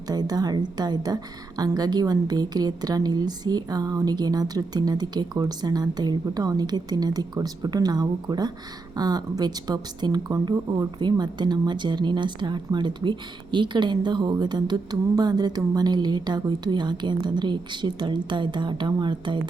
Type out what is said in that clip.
ಇದ್ದ, ಅಳ್ತಾ ಇದ್ದ. ಹಂಗಾಗಿ ಒಂದು ಬೇಕ್ರಿ ಹತ್ರ ನಿಲ್ಲಿಸಿ ಅವನಿಗೇನಾದರೂ ತಿನ್ನೋದಕ್ಕೆ ಕೊಡ್ಸೋಣ ಅಂತ ಹೇಳ್ಬಿಟ್ಟು ಅವನಿಗೆ ತಿನ್ನೋದಕ್ಕೆ ಕೊಡಿಸ್ಬಿಟ್ಟು ನಾವು ಕೂಡ ವೆಜ್ ಪಪ್ಸ್ ತಿನ್ಕೊಂಡು ಹೊರಟ್ವಿ. ಮತ್ತು ನಮ್ಮ ಜರ್ನಿನ ಸ್ಟಾರ್ಟ್ ಮಾಡಿದ್ವಿ. ಈ ಕಡೆಯಿಂದ ಹೋಗೋದಂತೂ ತುಂಬ ಅಂದರೆ ತುಂಬಾ ಲೇಟ್ ಆಗೋಯಿತು. ಯಾಕೆ ಅಂತಂದರೆ ಯಕ್ಷಿತ್ ಅಳ್ತಾ ಇದ್ದ, ಹಠ ಮಾಡ್ತಾ ಇದ್ದ.